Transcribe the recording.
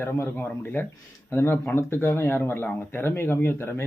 திறமை இருக்கும், வர முடியல. அதனால் பணத்துக்காக யாரும் வரல. அவங்க திறமையை காமிக்க திறமையை.